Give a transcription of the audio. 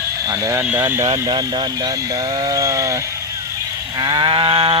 เดินเดินเดินเดินเดินเดินเดิน อ้า